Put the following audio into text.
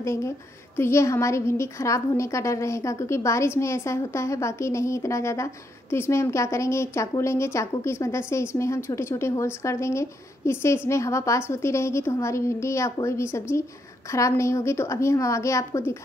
देंगे तो ये हमारी भिंडी ख़राब होने का डर रहेगा, क्योंकि बारिश में ऐसा होता है, बाकी नहीं इतना ज़्यादा। तो इसमें हम क्या करेंगे, एक चाकू लेंगे, चाकू की मदद से इसमें हम छोटे छोटे होल्स कर देंगे। इससे इसमें हवा पास होती रहेगी तो हमारी भिंडी या कोई भी सब्ज़ी ख़राब नहीं होगी। तो अभी हम आगे आपको दिखा।